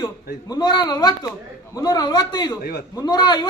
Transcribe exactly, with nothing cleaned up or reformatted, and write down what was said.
ಮುನ್ನೂರ ನಲ್ವತ್ತು, ಮುನ್ನೂರ ನಲ್ವತ್ತೈದು, ಮುನ್ನೂರ ಐವತ್ತು.